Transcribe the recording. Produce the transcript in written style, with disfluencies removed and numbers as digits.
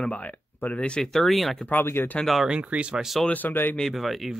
Gonna buy it. But if they say 30 and I could probably get a $10 increase if I sold it someday, maybe if I even